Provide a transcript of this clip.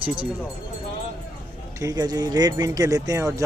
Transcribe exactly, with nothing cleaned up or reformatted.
अच्छी चीज़ है। ठीक है जी, रेट भी इनके लेते हैं और।